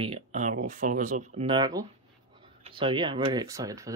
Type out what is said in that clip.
We are all followers of Nurgle. So yeah, I'm really excited for